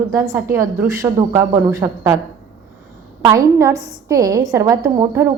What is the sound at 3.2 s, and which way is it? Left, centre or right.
A woman's voice, centre.